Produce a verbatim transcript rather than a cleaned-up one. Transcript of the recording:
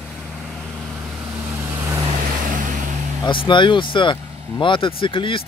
Остановился мотоциклист.